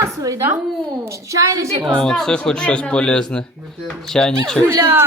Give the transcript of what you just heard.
Да? Ну, Чайничок. О, це хоч щось полезне. Чайничок. Гуля.